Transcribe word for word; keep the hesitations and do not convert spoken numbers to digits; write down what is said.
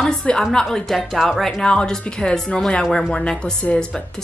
Honestly, I'm not really decked out right now just because normally I wear more necklaces, but this